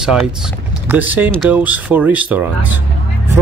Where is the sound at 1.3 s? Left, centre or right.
Centre.